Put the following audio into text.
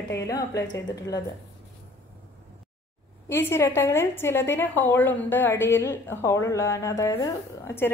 ചിരട്ടയിലും apply ചെയ്തിട്ടുള്ളത്. ഈ ചിരട്ടകളിൽ ചിലതിന് ഹോളുണ്ട്, അടിയിൽ ഹോളുള്ളതാണ്. അതായത്.